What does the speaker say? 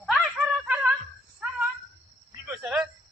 এই, ছাড়ো, ছাড়ো, ছাড়ো। কি কইছে রে?